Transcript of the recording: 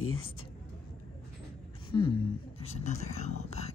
East. There's another owl back.